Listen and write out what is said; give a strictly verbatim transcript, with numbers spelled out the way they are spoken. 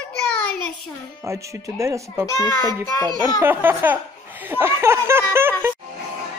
Ударился. А чуть ударился, пап, не входи в кадр.